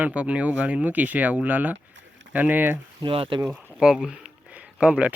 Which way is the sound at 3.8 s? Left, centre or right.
Centre.